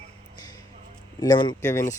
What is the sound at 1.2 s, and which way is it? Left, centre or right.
Speech, centre.